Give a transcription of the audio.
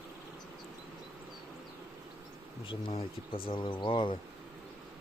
Вже навіть і позаливали.